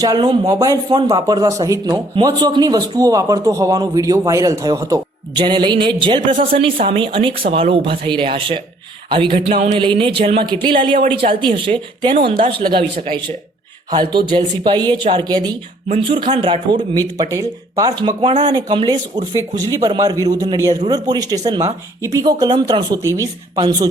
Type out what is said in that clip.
વિશાલનો mobile phone વાપરતા સહિતનો મોજશોખની વસ્તુઓ વાપરતો હોવાનો વિડીયો વાયરલ થયો હતો, જેને લઈને જેલ પ્રશાસનની સામે અનેક સવાલો ઊભા થઈ રહ્યા છે. આવી ઘટનાઓને લઈને જેલમાં કેટલી લાલિયાવાડી ચાલતી હશે તેનો અંદાજ લગાવી શકાય છે. હાલ તો જેલ સિપાહીએ ચાર કેદી મનસુર ખાન રાઠોડ, મિત પટેલ, પાર્થ મકવાણા અને કમલેશ ઉર્ફે ખુજલી પરમાર વિરુદ્ધ નડિયાદ રૂરલ પોલીસ સ્ટેશનમાં ઇપિકો કલમ 323, 500.